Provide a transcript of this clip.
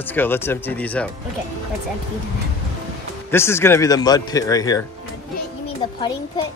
Let's go, let's empty these out. Okay, let's empty them out. This is going to be the mud pit right here. Mud pit? You mean the putting pit?